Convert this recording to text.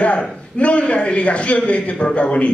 No en la delegación de este protagonista.